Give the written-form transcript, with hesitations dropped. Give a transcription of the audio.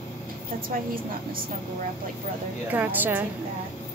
That's why he's not in a snuggle wrap like brother. Yeah. Gotcha.